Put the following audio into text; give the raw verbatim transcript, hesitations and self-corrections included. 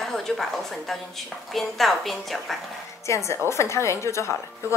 然后就把藕粉倒进去，边倒边搅拌，这样子藕粉汤圆就做好了。如果